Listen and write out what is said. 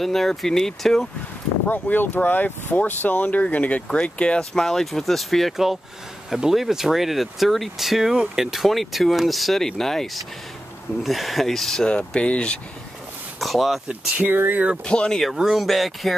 In there if you need to. Front wheel drive, four cylinder. You're going to get great gas mileage with this vehicle. I believe it's rated at 32 and 22 in the city. Nice. Nice beige cloth interior. Plenty of room back here.